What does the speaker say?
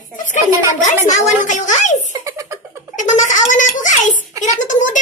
Subscribe na naman, guys. Maawa naman kayo, guys. Nagmamakaawa na ako, guys. Hirap na tong model.